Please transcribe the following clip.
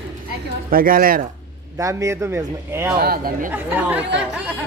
Mas galera, dá medo mesmo. É alto. Ah, dá medo. É alto.